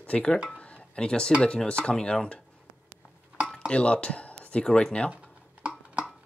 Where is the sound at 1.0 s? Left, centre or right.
Left.